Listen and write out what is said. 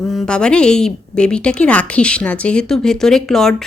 বাবারে এই বেবিটাকে রাখিস না, যেহেতু ভেতরে ক্লড।